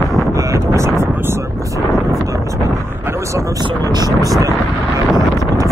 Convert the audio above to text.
There is also a few other there as well. And there is also solo shops there.